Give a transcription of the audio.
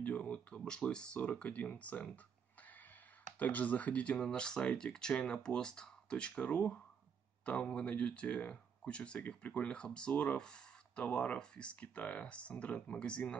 Видео вот обошлось 41 цент. Также заходите на наш сайтик chinapost.ru. Там вы найдете кучу всяких прикольных обзоров товаров из Китая с интернет-магазина.